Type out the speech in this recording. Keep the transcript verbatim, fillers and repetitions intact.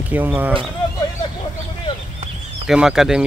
Aqui uma... Tem uma academia.